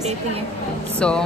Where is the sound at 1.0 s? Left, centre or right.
Centre.